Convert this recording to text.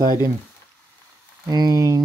Item.